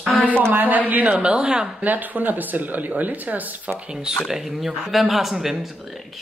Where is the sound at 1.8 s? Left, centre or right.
Right.